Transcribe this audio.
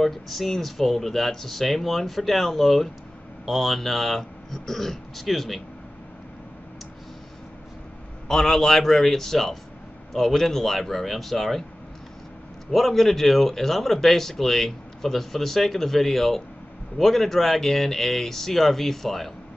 Scenes folder. That's the same one for download on, excuse me, on our library itself, or within the library, I'm sorry. What I'm going to do is I'm going to basically, for the sake of the video, we're going to drag in a CRV file.